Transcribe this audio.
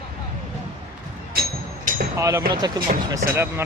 Hala buna takılmamış mesela. Bunlar.